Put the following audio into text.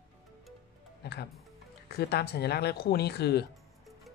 นะครับ คือตามสัญลักษณ์และคู่นี้คือ